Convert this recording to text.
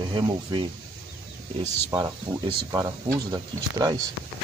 Remover esse parafuso daqui de trás.